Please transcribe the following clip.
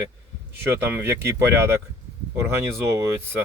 Що там, в який порядок організовується.